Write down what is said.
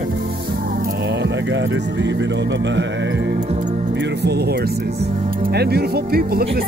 All I got is leaving on my mind. Beautiful horses and beautiful people. Look at this.